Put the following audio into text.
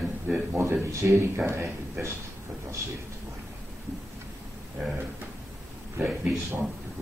De modernisering kan eigenlijk best gepasseerd worden. Blijkt niks van.